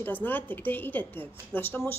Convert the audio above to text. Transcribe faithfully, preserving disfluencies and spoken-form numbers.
Da znate gde idete, na šta možete.